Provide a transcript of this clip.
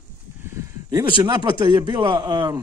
Inače, naplata je bila